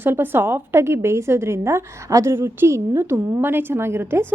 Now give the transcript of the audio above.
ಸ್ವಲ್ಪ ಸಾಫ್ಟಾಗಿ ಬೇಯಿಸೋದ್ರಿಂದ ಅದ್ರ ರುಚಿ ಇನ್ನೂ ತುಂಬಾ ಚೆನ್ನಾಗಿರುತ್ತೆ.